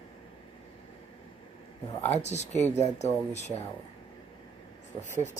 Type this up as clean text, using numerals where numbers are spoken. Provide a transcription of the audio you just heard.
You know, I just gave that dog a shower for 15.